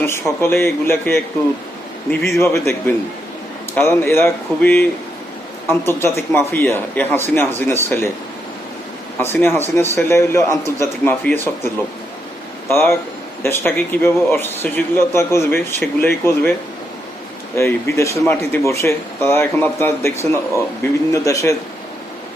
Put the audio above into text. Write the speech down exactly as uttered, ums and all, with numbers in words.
সকলে এগুলাকে একটু নিবিড়ভাবে দেখবেন, কারণ এরা খুবই আন্তর্জাতিক মাফিয়া। এ হাসিনা, হাসিনার ছেলে, হাসিনা হাসিনার ছেলে হইল আন্তর্জাতিক মাফিয়া চক্রের লোক। তারা দেশটাকে কীভাবে অস্থিতিশীলতা করবে সেগুলোই করবে এই বিদেশের মাটিতে বসে। তারা এখন আপনারা দেখছেন বিভিন্ন দেশের।